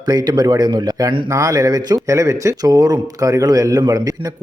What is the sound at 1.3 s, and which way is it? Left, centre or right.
Speech, right.